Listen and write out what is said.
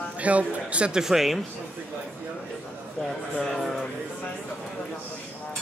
Help set the frame. That.